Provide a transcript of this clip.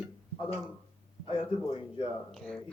Adam hayatı boyunca.